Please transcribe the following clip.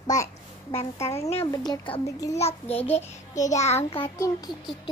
Bantalnya berdelak-berdelak, jadi dia angkatin.